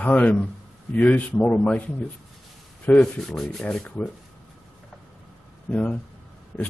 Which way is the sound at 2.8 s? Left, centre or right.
Left.